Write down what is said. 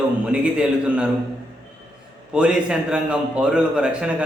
మునిగి తేలుతున్నారు. పోలీస్ యంత్రాంగం పౌరులకు రక్షణ.